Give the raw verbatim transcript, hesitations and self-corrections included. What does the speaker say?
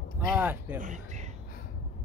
Ah, espera.